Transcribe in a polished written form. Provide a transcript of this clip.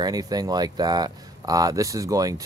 Anything like that. This is going